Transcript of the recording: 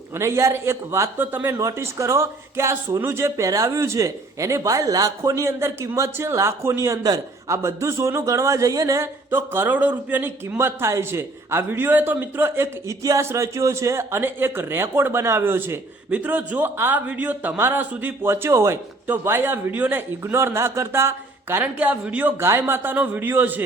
અને યાર, એક વાત તો તમે નોટિસ કરો કે આ સોનું જે પહેરાવ્યું છે એને ભાઈ લાખોની અંદર કિંમત છે, લાખોની અંદર. આ બધું સોનું ગણવા જઈએ ને તો કરોડો રૂપિયાની કિંમત થાય છે. આ વિડીયોએ તો મિત્રો એક ઇતિહાસ રચ્યો છે અને એક રેકોર્ડ બનાવ્યો છે. મિત્રો, જો આ વિડીયો તમારા સુધી પહોંચ્યો હોય તો ભાઈ, આ વિડીયોને ઇગ્નોર ના કરતા, કારણ કે આ વિડીયો ગાય માતાનો વિડીયો છે.